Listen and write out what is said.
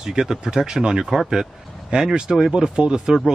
You get the protection on your carpet, and you're still able to fold the third row.